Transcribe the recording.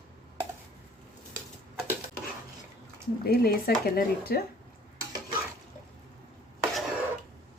அப்படியே லேசாக கிளறிட்டு.